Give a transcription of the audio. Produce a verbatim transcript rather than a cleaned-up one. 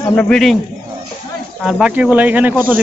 আপনার ব্রিডিং। আর বাকিগুলো এখানে কত?